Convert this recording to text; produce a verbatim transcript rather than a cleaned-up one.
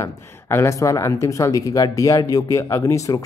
अगला सवाल, अंतिम सवाल देखिएगा, डीआरडीओ के अग्नि सुरक्षा।